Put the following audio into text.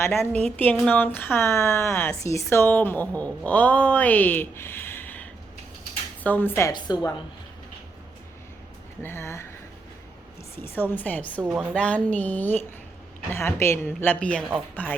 ด้านนี้เตียงนอนค่ะ สีส้ม โอ้โห ส้มแสบสวง นะคะ สีส้มแสบสวงด้านนี้ นะคะ เป็นระเบียงออกไป